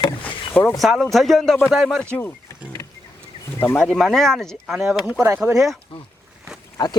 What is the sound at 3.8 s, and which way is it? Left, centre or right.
A man's voice, centre.